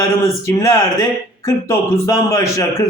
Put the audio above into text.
Kimlerdi? 49'dan başlar.